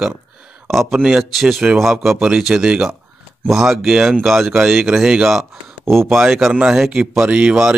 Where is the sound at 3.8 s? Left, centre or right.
Centre.